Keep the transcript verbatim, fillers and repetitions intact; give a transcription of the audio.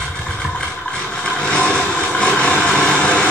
(no speech)